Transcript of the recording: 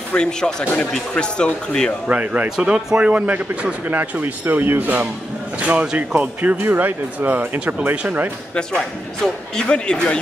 Frame shots are going to be crystal clear. Right, right. So those 41 megapixels, you can actually still use a technology called PureView, right? It's interpolation, right? That's right. So even if you're